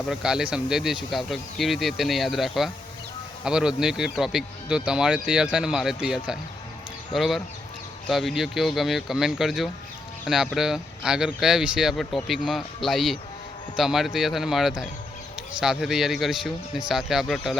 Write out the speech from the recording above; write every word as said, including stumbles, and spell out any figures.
આપણે કાલે સમજાવી દઈશું કે આપણે કેવી રીતે તેને યાદ રાખવા. આપણે રોજનો એક ટોપિક જો તમારે તૈયાર થાય ને મારે તૈયાર થાય, બરાબર? તો આ વિડીયો કેવો ગમે કમેન્ટ કરજો અને આપણે આગળ કયા વિષય આપણે ટોપિકમાં લાવીએ તો તમારે તૈયાર થાય ને મારે થાય, સાથે તૈયારી કરીશું અને સાથે આપણે ટલા.